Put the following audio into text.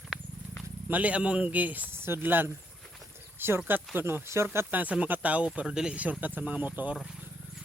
Mali among gisudlan. Shortcut ko no. Shortcut lang sa mga tao pero dili shortcut sa mga motor.